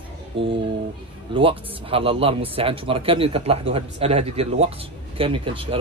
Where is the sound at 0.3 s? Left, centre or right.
Centre.